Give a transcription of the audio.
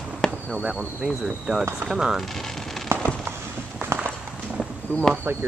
No, that one. These are duds. Come on. Boom off like you're